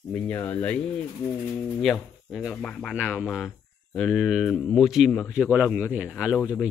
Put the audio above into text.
Mình lấy nhiều. Bạn nào mà mua chim mà chưa có lồng thì có thể là alo cho mình.